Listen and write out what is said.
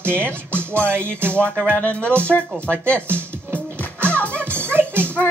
Dance? Why, you can walk around in little circles like this. Oh, that's great, Big Bird.